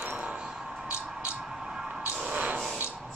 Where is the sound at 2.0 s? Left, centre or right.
Right.